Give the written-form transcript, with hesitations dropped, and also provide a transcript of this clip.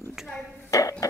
No.